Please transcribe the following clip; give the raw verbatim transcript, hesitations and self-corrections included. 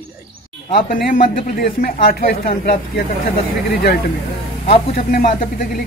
जाएगी। आपने मध्य प्रदेश में आठवां स्थान प्राप्त किया कक्षा दसवीं के रिजल्ट में। आप कुछ अपने माता पिता के लिए।